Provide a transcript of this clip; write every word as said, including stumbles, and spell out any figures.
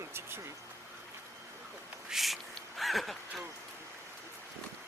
찍히니?